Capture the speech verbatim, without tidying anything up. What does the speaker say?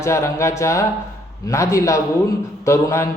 रंगाच्या नादी लागून तरुणां.